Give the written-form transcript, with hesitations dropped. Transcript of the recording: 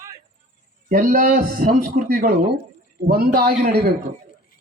ಎಲ್ಲ ಸಂಸ್ಕೃತಿಗಳು ಒಂದಾಗಿ ನಡಿಬೇಕು.